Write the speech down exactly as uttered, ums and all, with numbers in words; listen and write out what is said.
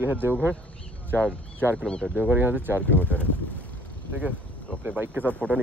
यह है देवघर चार चार किलोमीटर, देवघर यहाँ से चार किलोमीटर है, ठीक है। तो अपने बाइक के साथ फोटो।